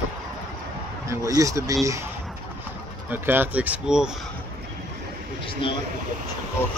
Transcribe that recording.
And what used to be a Catholic school, which is now a